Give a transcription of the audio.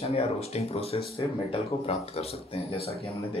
या roasting process से metal को प्राप्त कर सकते हैं, जैसा कि हमने देखा।